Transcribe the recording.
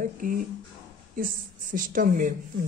कि इस सिस्टम में।